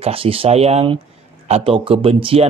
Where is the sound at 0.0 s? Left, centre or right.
Right.